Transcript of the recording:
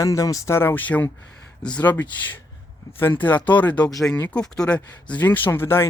Będę starał się zrobić wentylatory do grzejników, które zwiększą wydajność.